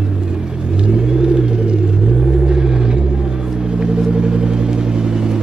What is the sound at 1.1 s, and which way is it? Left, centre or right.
Rumble, centre.